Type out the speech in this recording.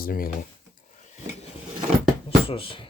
Зрозуміло. Ну що ж,